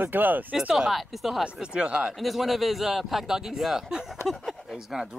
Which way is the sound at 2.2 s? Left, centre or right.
Centre.